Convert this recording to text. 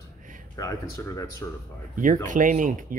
I consider that certified. You're claiming.